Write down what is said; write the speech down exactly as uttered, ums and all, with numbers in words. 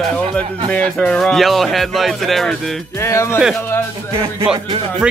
Don't let this man turn around. Yellow headlights and everything. Yeah, I'm like, yellow headlights and everything.